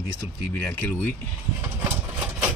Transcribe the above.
Indistruttibile anche lui.